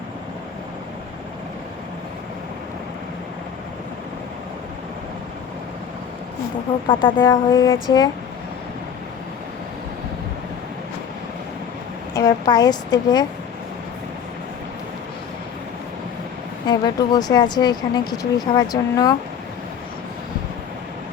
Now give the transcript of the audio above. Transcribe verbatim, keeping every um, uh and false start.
দেখো পাতা দেওয়া হয়ে গেছে, এবার পায়েস দেবে। এবার একটু বসে আছে এখানে খিচুড়ি খাওয়ার জন্য।